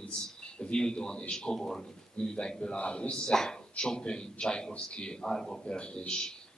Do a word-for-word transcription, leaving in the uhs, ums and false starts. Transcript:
Wildon és Coburg művekből áll össze, Chopin, Tchaikovsky, Arvo Pärt és